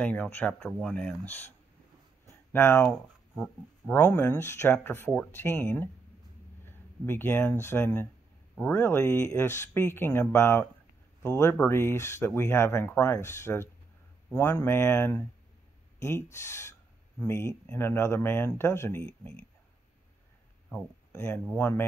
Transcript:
Samuel chapter 1 ends. Now, Romans chapter 14 begins and really is speaking about the liberties that we have in Christ. That one man eats meat and another man doesn't eat meat. Oh, and one man